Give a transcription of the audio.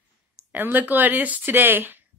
And look what it is today.